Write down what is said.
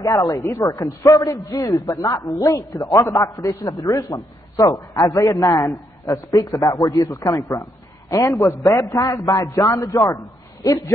Galilee. These were conservative Jews, but not linked to the Orthodox tradition of Jerusalem. So, Isaiah 9 speaks about where Jesus was coming from. And was baptized by John the Jordan. If